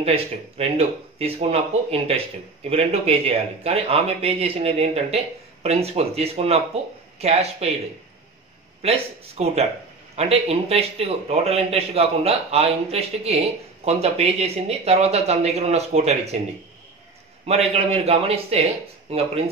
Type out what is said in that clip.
Interest రెండు, తీసుకున్న అప్పు, ఇంట్రెస్ట్, ఇవి రెండు పే చేయాలి. కానీ ఆమె పే చేసినది ఏంటంటే ప్రిన్సిపల్, తీసుకున్న అప్పు, cash paid plus scooter. అంటే interest, total interest కాకుండా ఆ ఇంట్రెస్ట్కి కొంత పే చేసింది, తర్వాత తన దగ్గర ఉన్న స్కూటర్ ఇచ్చింది. మరి ఇక్కడ మీరు గమనిస్తే ఇంకా.